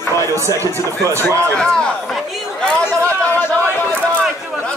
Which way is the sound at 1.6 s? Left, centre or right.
Centre.